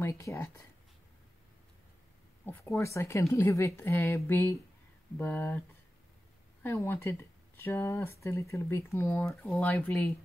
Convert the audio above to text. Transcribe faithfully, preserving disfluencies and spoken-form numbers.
My cat. Of course I can leave it uh, be, but I wanted just a little bit more lively.